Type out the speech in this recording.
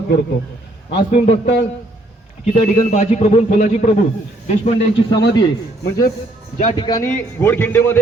करतो. आज तुम्ही बघता की त्या ठिकाणी बाजी प्रभू आणि फुलाजी प्रभू देशपांडे यांची समाधी आहे. म्हणजे ज्या ठिकाणी घोडखिंडीमध्ये.